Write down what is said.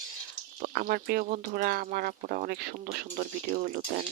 তো আমার প্রিয় বন্ধুরা, আমার আপুরা অনেক সুন্দর সুন্দর ভিডিওগুলো দেন।